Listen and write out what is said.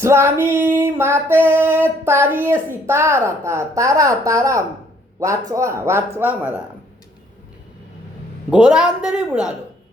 स्वामी माते तारियसी तारा तारा तारा, वाचवा वाचवा मला. घोरांधरी बुडालो.